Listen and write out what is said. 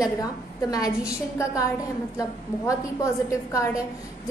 लग रहा। The magician का कार्ड है, मतलब बहुत ही पॉजिटिव कार्ड है।